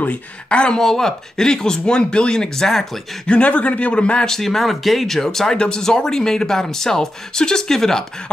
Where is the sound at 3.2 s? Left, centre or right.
Left.